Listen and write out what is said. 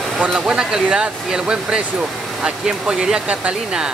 Por la buena calidad y el buen precio, aquí en Pollería Catalina.